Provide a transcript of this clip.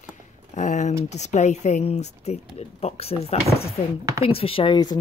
Display things, the boxes, that sort of thing. Things for shows.